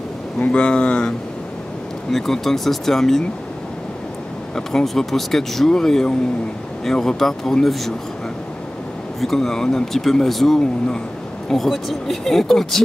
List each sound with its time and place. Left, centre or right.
0.4 s speech: centre
2.0 s speech: centre
4.6 s speech: centre
9.2 s speech: centre